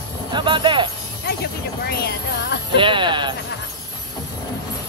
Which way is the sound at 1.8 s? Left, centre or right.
Left.